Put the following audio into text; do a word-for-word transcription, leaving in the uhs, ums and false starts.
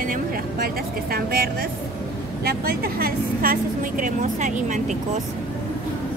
Tenemos las paltas que están verdes. La palta Hass es muy cremosa y mantecosa.